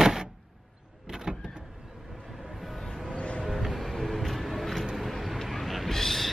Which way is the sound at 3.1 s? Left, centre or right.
Left.